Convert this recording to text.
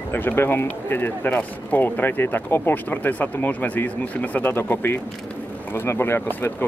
Takže behom, keď je teraz 2:30, tak o 3:30 sa tu môžeme zísť, musíme sa dať dokopy, lebo sme boli ako svedkovia.